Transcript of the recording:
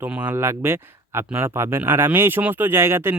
মাল লাগবে আপনারা পাবেন। আর আমি এই সমস্ত জায়গাতে।